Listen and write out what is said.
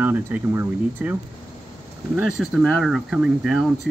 And take them where we need to. And that's just a matter of coming down to